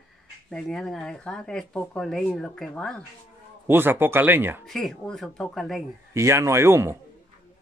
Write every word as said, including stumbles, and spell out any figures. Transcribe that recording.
Me vienen a dejar, es poco leña lo que va. Usa poca leña. Sí, uso poca leña. Y ya no hay humo.